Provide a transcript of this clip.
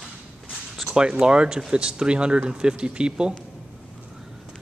It's quite large. It fits 350 people.